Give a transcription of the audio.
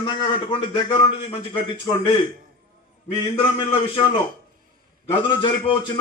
అందంగా కట్టుకోండి, దగ్గరుండి మంచి కట్టించుకోండి. మీ ఇందిరమ్మ ఇళ్ళ విషయంలో గదులు సరిపోవు చిన్న.